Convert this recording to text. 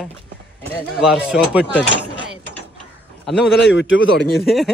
Workshop ഇട്ടത്. അന്ന് മുതലേ യൂട്യൂബ് തുടങ്ങിയത്.